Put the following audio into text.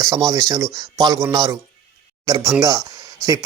సమావేశంలో పాల్గొన్నారు. సందర్భంగా శ్రీ.